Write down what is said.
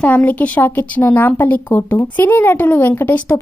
ఫ్యామిలీకి షాక్ ఇచ్చిన నాంపల్లి కోర్టు సినీ నటులు వెంకటేష్ తో